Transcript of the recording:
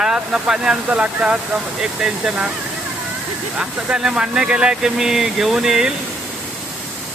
नळातनं पाणी आणूचं लागतात, एक टेन्शन हा. असं त्याने मान्य केलं आहे की मी घेऊन येईल.